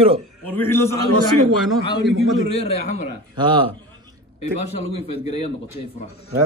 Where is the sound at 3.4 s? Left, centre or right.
Right.